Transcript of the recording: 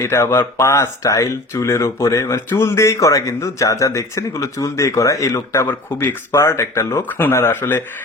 এটা আবার পা স্টাইল চুলের উপরে, মানে চুল দিয়েই করা, কিন্তু যা যা দেখছেন এগুলো চুল দিয়ে করা। এই লোকটা আবার খুবই এক্সপার্ট একটা লোক, ওনার আসলে